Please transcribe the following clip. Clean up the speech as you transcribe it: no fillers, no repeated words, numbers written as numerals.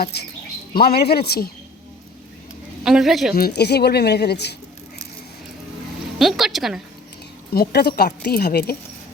আচ্ছা মা মেরে ফেলেছি। আমার ফেলেছো? এসেই বলবে মেরে ফেলেছি। মুখ করছো কেন? মুখটা তো কাটতেই হবে রে।